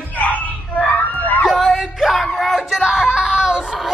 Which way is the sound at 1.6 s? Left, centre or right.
Centre.